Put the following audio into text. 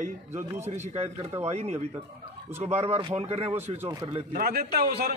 जो दूसरी शिकायत करता है वो आई नहीं अभी तक। उसको बार बार फोन कर रहे हैं, वो स्विच ऑफ कर लेती है। देता है वो सर।